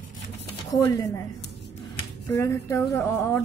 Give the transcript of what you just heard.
खोल लेना है। तो देख सकते हो और।